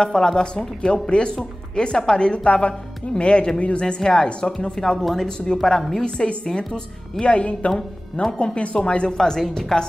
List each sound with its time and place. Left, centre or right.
0.0 s a woman's voice: centre
6.0 s a woman's voice: left
7.3 s a woman's voice: left
9.2 s speech: centre